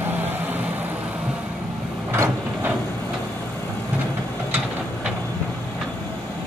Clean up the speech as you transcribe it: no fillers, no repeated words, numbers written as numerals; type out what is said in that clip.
(no speech)